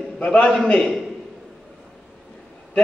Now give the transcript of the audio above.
በባድሜ።